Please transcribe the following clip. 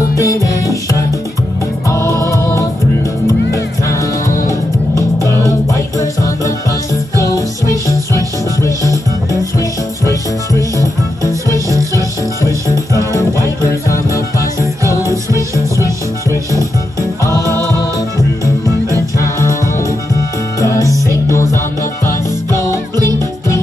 Open and shut all through the town. The wipers on the bus go swish, swish, swish, swish, swish, swish, swish, swish, swish. The wipers on the bus go swish, swish, swish, all through the town. The signals on the bus go blink, blink.